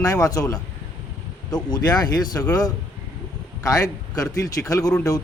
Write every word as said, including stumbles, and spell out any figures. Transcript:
नाही वाचवला तर उद्या हे सगळं काय करतील, चिखल करून ठेवतील.